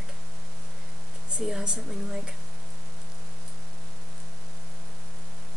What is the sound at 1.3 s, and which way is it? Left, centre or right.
A woman's voice, centre.